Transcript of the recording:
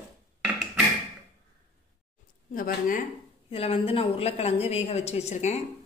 இங்கே பாருங்கள், இதில் வந்து நான் உருளைக்கிழங்கு வேக வச்சு வச்சுருக்கேன்.